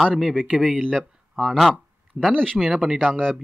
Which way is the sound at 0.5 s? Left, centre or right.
Right.